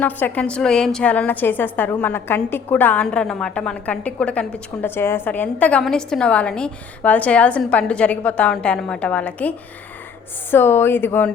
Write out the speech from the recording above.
Of సెకండ్స్లో ఏం చేయాలన్నా చేసేస్తారు. మన కంటికి కూడా ఆనరు అన్నమాట. మన కంటికి కూడా కనిపించకుండా చేసేస్తారు. ఎంత గమనిస్తున్న వాళ్ళని వాళ్ళు చేయాల్సిన పనులు జరిగిపోతూ ఉంటాయి అన్నమాట వాళ్ళకి. సో ఇదిగోండి.